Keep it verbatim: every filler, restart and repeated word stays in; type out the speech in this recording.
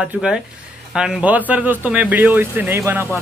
आ चुका है। एंड बहुत सारे दोस्तों मैं वीडियो इससे नहीं बना पा।